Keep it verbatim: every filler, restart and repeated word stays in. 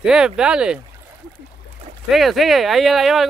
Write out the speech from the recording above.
Sí, dale. Sigue, sigue, ahí ya la lleva el